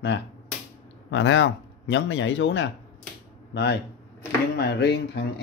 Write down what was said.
Nè, bạn thấy không? Nhấn nó nhảy xuống nè. Đây, nhưng mà riêng thằng.